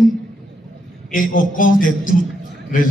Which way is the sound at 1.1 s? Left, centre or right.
Left.